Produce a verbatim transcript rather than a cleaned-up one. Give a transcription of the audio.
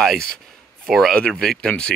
For other victims.